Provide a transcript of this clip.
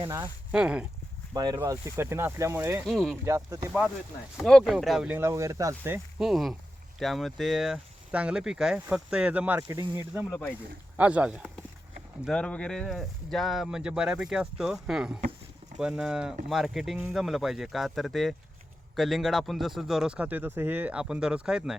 ना हां हां बाहेर बाजूची कठीण असल्यामुळे जास्त ते बाद होत नाही. ओके ओके ट्रॅव्हलिंगला वगैरे चालतंय. हं, हं. त्यामुळे ते चांगलं पीक आहे, फक्त याचं मार्केटिंग नीट जमलं पाहिजे. अच्छा अच्छा दर वगैरे ज्या म्हणजे बऱ्यापैकी असतो, पण मार्केटिंग जमलं पाहिजे. का तर ते कलिंगड आपण जसं दररोज खातोय तसं हे आपण दररोज खात नाही.